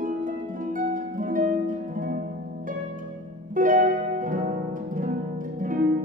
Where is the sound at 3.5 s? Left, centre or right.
Right.